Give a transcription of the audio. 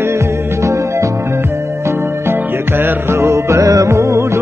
የቀረው በሙሉ።